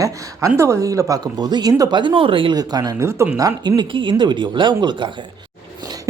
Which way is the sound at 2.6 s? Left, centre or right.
Right.